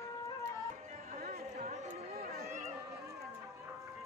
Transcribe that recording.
చాకులు.